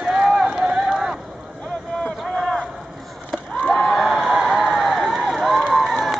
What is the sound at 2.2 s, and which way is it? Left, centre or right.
Run, centre.